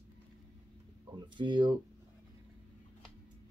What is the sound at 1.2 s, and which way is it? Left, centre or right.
Speech, centre.